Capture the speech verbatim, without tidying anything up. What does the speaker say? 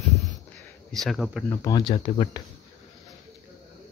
विशाखापट्टनम पहुंच जाते, बट।